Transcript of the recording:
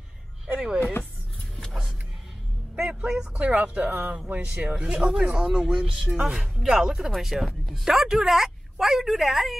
Anyways, babe, please clear off the windshield. There's nothing on the windshield. Y'all, look at the windshield. Don't do that. Why you do that? I didn't.